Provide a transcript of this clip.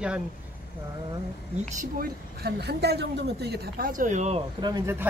한 15일, 한 달 정도면 또 이게 다 빠져요. 그러면 이제 다.